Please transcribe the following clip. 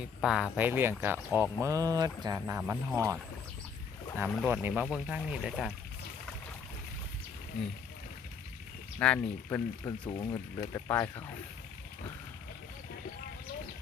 ปลาไผเลี้ยงก็ออกเมิดจ้ะน้ำมันฮ้อน น้ำมันร้อนนี่มาเบิ่งทางนี้เด้อจ้ะ นี่ หน้านี่เพิ่นสูงเหลือแต่ป้ายเขา